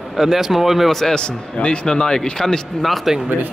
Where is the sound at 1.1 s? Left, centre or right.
Left.